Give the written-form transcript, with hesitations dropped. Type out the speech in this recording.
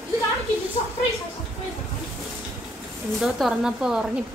എന്തോ തുറന്നപ്പോ ഉറങ്ങി.